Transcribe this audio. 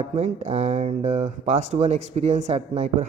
And past one experience at NIPER.